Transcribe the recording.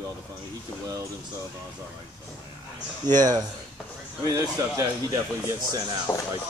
All the fun. He can weld himself. I was like, Yeah. I mean, there's stuff that he definitely gets sent out. Like.